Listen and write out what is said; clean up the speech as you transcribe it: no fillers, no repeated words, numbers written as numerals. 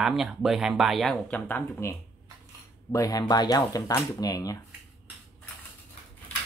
Nha, B23 giá 180.000. B23 giá 180.000 nha.